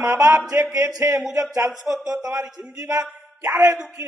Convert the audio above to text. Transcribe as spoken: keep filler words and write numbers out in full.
મા બાપ જે કે છે એ મુજબ ચાલશો તો તમારી જિંદગીમાં ક્યારેય દુઃખી.